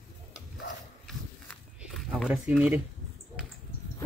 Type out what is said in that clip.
Ahora sí, mire.